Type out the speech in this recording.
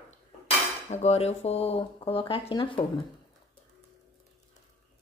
Agora eu vou colocar aqui na forma.